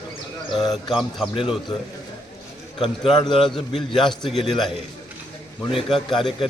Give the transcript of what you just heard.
काम थांबलेलं होतं. कंत्राटदाराचं बिल जास्त गेलेलं आहे म्हणून एका कार्यकारी.